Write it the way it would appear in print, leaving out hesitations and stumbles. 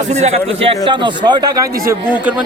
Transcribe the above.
ছুরি ডাকাত করছে, একটা ন ছয়টা গায়ে দিছে বুকের।